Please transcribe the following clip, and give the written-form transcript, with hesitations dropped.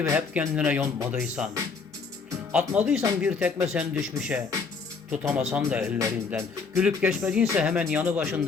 Hep kendine yontmadıysan, atmadıysan bir tekme sen düşmüşe, tutamasan da ellerinden, gülüp geçmedinse hemen yanı başında.